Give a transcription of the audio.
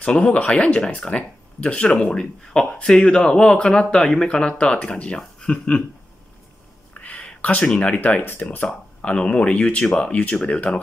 その方が早いんじゃないですかね。じゃあそしたらもう俺、あ、声優だ、わあ、叶った、夢叶ったって感じじゃん。歌手になりたいっつってもさ、もう俺 YouTube で歌の